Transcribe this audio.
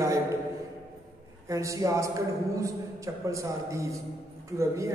Arrived and she asked, "Whose chappals are these?" to Ravi.